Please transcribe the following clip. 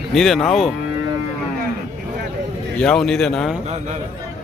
నీదేనా? యావు నీదేనా?